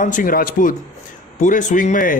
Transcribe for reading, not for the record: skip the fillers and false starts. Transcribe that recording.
सिंह राजपूत पूरे स्विंग में।